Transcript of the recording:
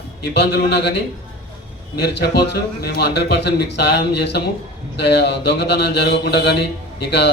ఇబ్బందులు ఉన్నా కానీ మీరు చెప్పవచ్చు, మేము 100% మీకు సహాయం చేస్తాము. దొంగతనాలు జరగకుండా కానీ ఇంకా.